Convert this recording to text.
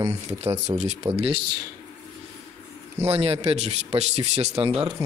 Пытаться вот здесь подлезть. Ну, они опять же почти все стандартные.